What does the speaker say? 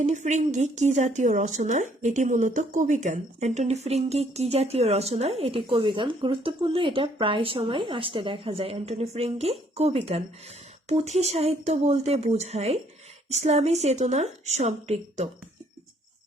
Antony ফিরিঙ্গি কি জাতীয় রচনা? এটি মূলত কবিগান। অ্যান্টনি ফিরিঙ্গি কি জাতীয় রচনা? এটি কবিগান। গুরুত্বপূর্ণ, এটা প্রায় সময় আসতে দেখা যায়। অ্যান্টনি ফিরিঙ্গি কবিগান। পুঁথি সাহিত্য বলতে বোঝায় ইসলামী চেতনা সম্পৃক্ত।